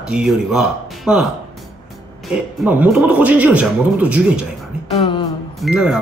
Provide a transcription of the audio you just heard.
っていうよりは、まあ、もともと個人事業主はもともと従業員じゃないからね。だから。